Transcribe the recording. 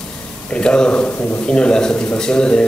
Ricardo, me imagino la satisfacción de tener